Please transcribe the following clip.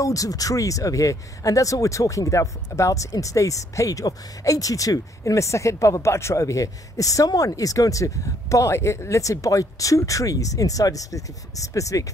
Loads of trees over here, and that's what we're talking about in today's page of 82 in Masechet Bava Batra over here. If someone is going to buy, let's say, buy two trees inside a specific